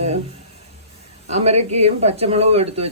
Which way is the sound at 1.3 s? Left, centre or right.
Right.